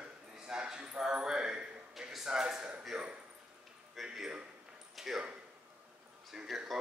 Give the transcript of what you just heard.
And he's not too far away. Make a side step. Heel. Good heel. Heel. See him get close.